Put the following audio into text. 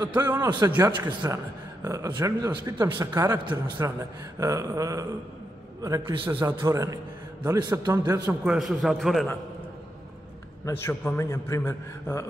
To je ono sa đačke strane. Želim da vas pitam sa karakterne strane. Rekli ste zatvoreni. Da li sa tom decom koja su zatvorena, neću pomenjem primer,